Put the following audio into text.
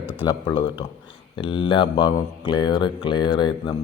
ഘട്ടത്തിലപ്പുള്ളത് കേട്ടോ. എല്ലാ ഭാഗവും ക്ലിയർ ചെയ്ത്.